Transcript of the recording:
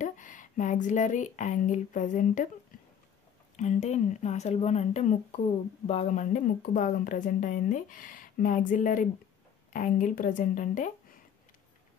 Maxillary angle present అంటే nasal bone అంటే ముక్కు భాగం అండి, ముక్కు భాగం ప్రజెంట్ అయింది. Maxillary angle present అంటే.